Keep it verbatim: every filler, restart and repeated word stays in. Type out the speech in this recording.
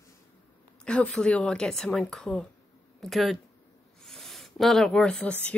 Hopefully we'll get someone cool. Good. Not a worthless